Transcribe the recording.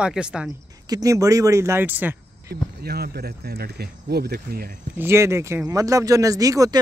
पाकिस्तानी कितनी बड़ी बड़ी लाइट्स हैं। यहाँ पे रहते हैं लड़के, वो अभी तक नहीं आए। ये देखें, मतलब जो नज़दीक होते हैं।